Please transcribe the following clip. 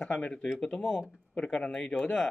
高めるということも、これからの医療では。